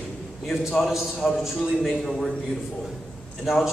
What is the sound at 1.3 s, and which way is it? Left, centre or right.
Speech, centre.